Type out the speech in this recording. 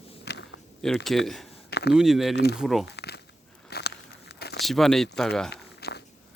이렇게 눈이 내린 후로 집안에 있다가.